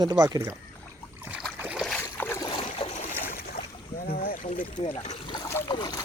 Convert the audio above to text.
എന്നിട്ട് ബാക്കി എടുക്കാം. ഞാനവിടെ കൊണ്ടിട്ട് തരാം.